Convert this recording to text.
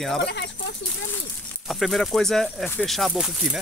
Eu vou levar esse coxinho pra mim. A primeira coisa é fechar a boca aqui, né?